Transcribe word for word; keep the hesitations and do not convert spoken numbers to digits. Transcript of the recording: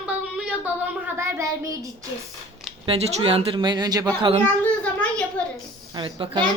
Babamla babama haber vermeye gideceğiz. Bence hiç uyandırmayın. Önce bakalım. Uyandığı zaman yaparız. Evet, bakalım.